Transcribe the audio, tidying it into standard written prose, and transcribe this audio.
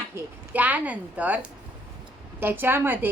आहे. त्यानंतर त्याच्यामध्ये.